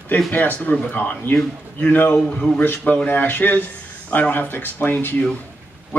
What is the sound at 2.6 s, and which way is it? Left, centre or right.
A man's voice, left.